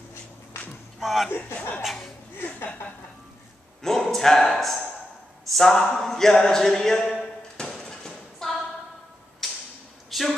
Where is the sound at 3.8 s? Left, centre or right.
Centre.